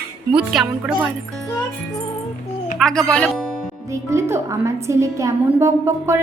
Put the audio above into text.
ভূত কেমন করে ভয় দেখা, আগে বলো। দেখলে তো আমার ছেলে কেমন বক বক করে।